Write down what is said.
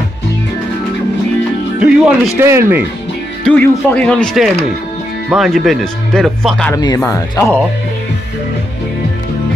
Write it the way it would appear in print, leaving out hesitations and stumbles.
Do you understand me? Do you fucking understand me? Mind your business. Stay the fuck out of me and mine. Uh-huh.